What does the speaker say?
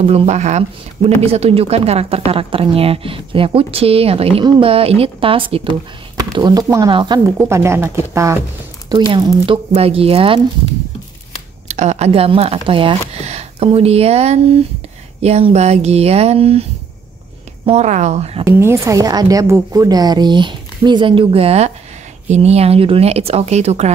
Belum paham, Bunda bisa tunjukkan karakter-karakternya. Misalnya kucing, atau ini mbak, ini tas gitu. Itu untuk mengenalkan buku pada anak kita. Itu yang untuk bagian agama atau ya. Kemudian yang bagian moral. Ini saya ada buku dari Mizan juga. Ini yang judulnya It's Okay to Cry.